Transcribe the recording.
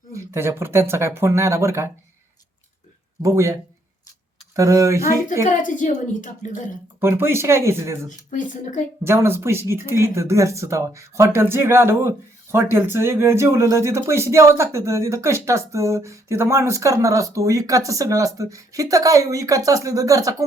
त्याच्यावर त्यांचा काय फोन नाही आला बरं का, बघूया. तर ही आधी तर करायचं जेवण इथं आपल्या घरात. पण पैसे काय घ्यायचं त्याचं? पैसे न काय. जेवणाचं पैसे घेते ते इथं घरचं तवा हॉटेलचं वेगळं आलं हो. हॉटेलचं वेगळं जेवलेलं तिथं पैसे द्यावंच लागतं, तिथं कष्ट असतं, तिथं माणूस करणार असतो, इकाचं सगळं असतं. इथं काय इकाचं असलं तर घरचा.